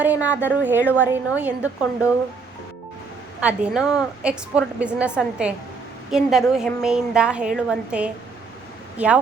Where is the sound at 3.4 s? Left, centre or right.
Centre.